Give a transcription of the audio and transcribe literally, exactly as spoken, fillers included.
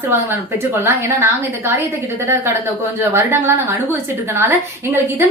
ஆசீர்வாதங்களை பெற்றுக்கொள்ளலாம். ஏன்னா நாங்க இந்த காரியத்தை கிட்டத்தட்ட கடந்த கொஞ்சம் வருடங்களா நாங்க அனுபவிச்சுட்டு இருக்கனால எங்களுக்கு இதன்.